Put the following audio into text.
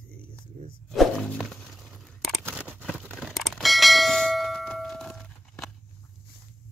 Beleza?